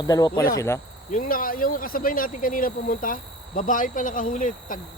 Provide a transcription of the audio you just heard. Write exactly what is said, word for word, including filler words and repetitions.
Dalawa pala sila. Yung, naka, yung kasabay natin kanina pumunta, babae pa nakahuli. Tag.